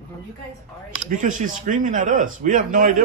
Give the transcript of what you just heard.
You guys are able Because she's screaming at us. We have no idea.